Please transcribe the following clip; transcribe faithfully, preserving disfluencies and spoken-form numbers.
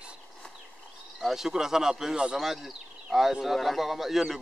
Uh, shukrani sana wapenzi watazamaji. Uh, tunatambua kwamba hiyo ni.